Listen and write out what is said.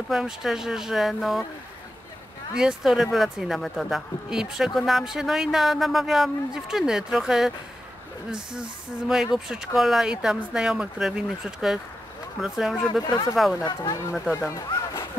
Powiem szczerze, że no, jest to rewelacyjna metoda i przekonałam się, no i namawiałam dziewczyny trochę z mojego przedszkola i tam znajomych, które w innych przedszkolach pracują, żeby pracowały nad tą metodą.